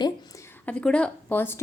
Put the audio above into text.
అవి కూడా పాజిటివ్.